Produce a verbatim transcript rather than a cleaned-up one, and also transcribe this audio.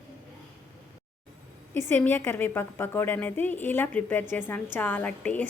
ఈ సేమియా కరివేపాకు పకోడీ అనేది ఇలా ప్రిపేర్ చేశాను. చాలా టేస్ట్.